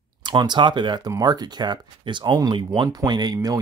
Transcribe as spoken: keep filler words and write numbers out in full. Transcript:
On top of that, the market cap is only one point eight million.